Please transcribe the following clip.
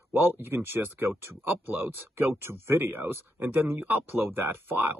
Well, you can just go to uploads, go to videos, and then you upload that file.